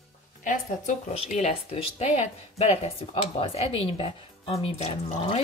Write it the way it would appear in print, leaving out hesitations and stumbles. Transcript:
Ezt a cukros élesztős tejet beletesszük abba az edénybe, amiben majd